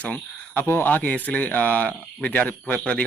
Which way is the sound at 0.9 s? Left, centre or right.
Left.